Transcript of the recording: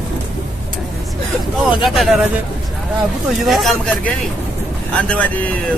हवा घट्ट ऐ टायरा च। हां, कुत्थों जी? इक कम्म करगे नी, आंदे बारी।